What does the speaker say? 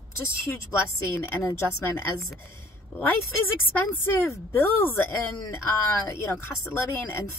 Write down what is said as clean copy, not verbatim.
Just huge blessing and adjustment as life is expensive, bills and, you know, cost of living and